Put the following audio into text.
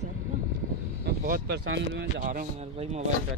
मैं बहुत परेशान हूँ, मैं जा रहा हूँ यार भाई, मोबाइल रख।